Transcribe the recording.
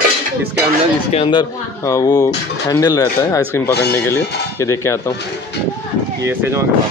इसके अंदर वो हैंडल रहता है आइसक्रीम पकड़ने के लिए। ये देख के आता हूँ, ये सेजवा के पास।